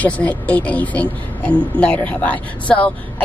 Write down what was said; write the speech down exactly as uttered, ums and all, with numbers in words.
She hasn't ate anything, and neither have I. So I